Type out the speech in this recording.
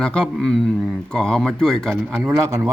นะครับ ก็เฮามาจ้วยกั๋นอนุรักษ์กั๋นไว้